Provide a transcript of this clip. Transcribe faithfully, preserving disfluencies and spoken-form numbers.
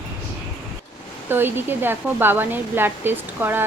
তো এইদিকে দেখো বাবানের ব্লাড টেস্ট করা।